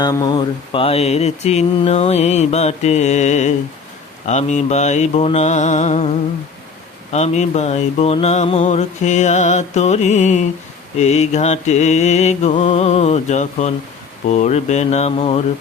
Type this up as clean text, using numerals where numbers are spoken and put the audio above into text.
মোর পায়ের চিহ্ন এই বাটে, আমি বাইব না, আমি বাইব না মোর খেয়া তরি এই ঘাটে গো, যখন পড়বে না মোর।